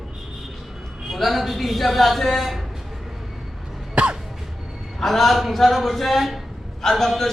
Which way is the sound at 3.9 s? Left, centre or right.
Right.